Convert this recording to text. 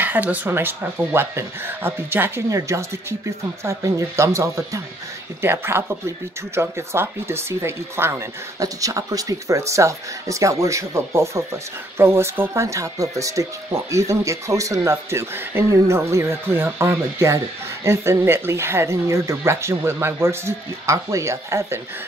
Headless when I spark a weapon. I'll be jacking your jaws to keep you from flapping your gums all the time. Your dad probably be too drunk and sloppy to see that you clowning. Let the chopper speak for itself. It's got words for both of us. Throw a scope on top of a stick you won't even get close enough to. And you know lyrically I'm Armageddon. Infinitely heading your direction with my words to the archway of heaven.